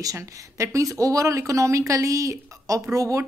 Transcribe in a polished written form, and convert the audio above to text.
That means overall economically of robot.